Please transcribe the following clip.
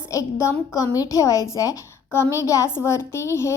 एकदम कमी ठेवायचं आहे. कमी गॅसवरती हे.